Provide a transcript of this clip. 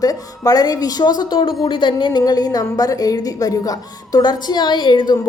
വളരെ വിശ്വാസത്തോടു കൂടി തന്നെ നിങ്ങൾ ഈ നമ്പർ എഴുതി വരിക. തുടർച്ചയായി എഴുതുമ്പോൾ.